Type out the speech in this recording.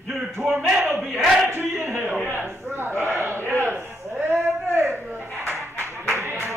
Your torment will be added to you in hell. Yes. Right. Yes. Amen.